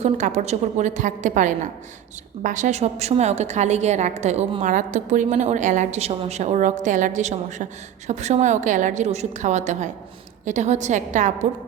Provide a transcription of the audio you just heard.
কাপড় চোপড় পরে থাকতে পারে না। বাসায় সব সময় ওকে খালি গায়ে রাখতে হয়। ও মারাত্মক পরিমাণে ওর অ্যালার্জি সমস্যা, ওর রক্তে অ্যালার্জি সমস্যা, সব সময় ওকে অ্যালার্জির ওষুধ খাওয়াতে হয়। এটা হচ্ছে একটা আপুর।